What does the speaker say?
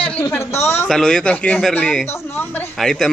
Kimberly, perdón. Saluditos, Kimberly. Ahí te